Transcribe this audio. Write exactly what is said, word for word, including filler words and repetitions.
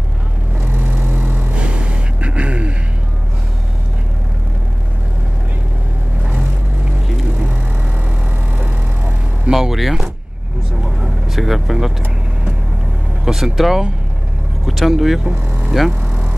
Maguría. Sí, te poniendo. Concentrado, escuchando, viejo, ¿ya?